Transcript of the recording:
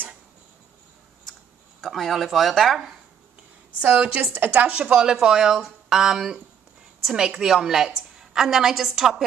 Got my olive oil there. So just a dash of olive oil to make the omelette. And then I just top it.